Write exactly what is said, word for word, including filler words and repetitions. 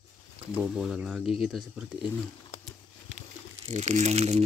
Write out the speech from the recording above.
Kebobolan lagi kita seperti ini. Ya, tumbang dan.